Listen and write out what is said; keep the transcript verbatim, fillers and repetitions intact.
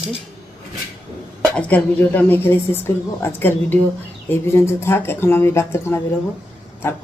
আজকের ভিডিওটা আমি এখানেই শেষ করব। আজকের ভিডিও এই পর্যন্ত থাক। এখন আমি ডাক্তারখানা বেরোবো, তারপর।